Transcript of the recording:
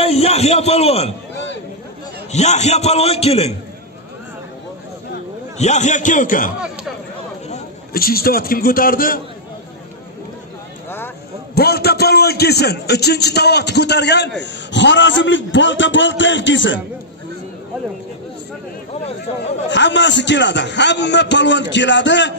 Yahya polvon. Yahya polvon keling. Yahya kel uka. Uchinchi tovoqni kim ko'tardi? Bolta polvon kelsin. Uchinchi tovoqni ko'targan Xorazmlik Bolta Boltayev kelsin. Hammasi keladi. Hamma polvon keladi.